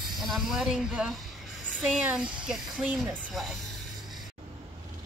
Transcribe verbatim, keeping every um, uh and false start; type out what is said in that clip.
And I'm letting the sand get clean this way.